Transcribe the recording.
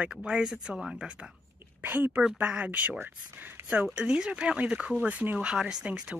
Like, why is it so long? That's dumb. Paper bag shorts. So these are apparently the coolest new hottest things to